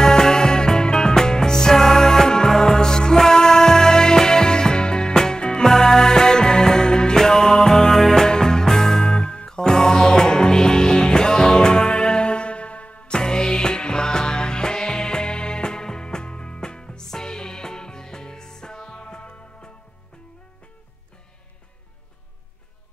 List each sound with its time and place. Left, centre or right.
0.0 s music: left
8.3 s music: left
13.1 s music: left
17.0 s music: centre